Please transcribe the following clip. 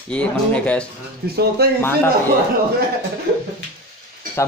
Iki menune, guys. Disoting. Mantap iki.